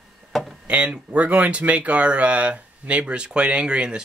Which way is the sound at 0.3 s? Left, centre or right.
Centre.